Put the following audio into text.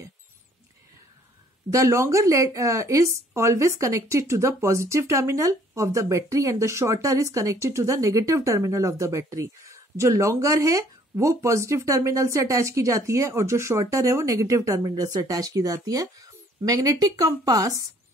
The longer lead is always connected to the positive terminal of the battery and the shorter is connected to the negative terminal of the battery. जो longer है वो positive terminal से attach की जाती है और जो shorter है वो नेगेटिव टर्मिनल से अटैच की जाती है। Magnetic compass.